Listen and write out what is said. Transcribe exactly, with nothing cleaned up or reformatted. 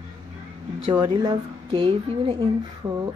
Jody Love gave you the info.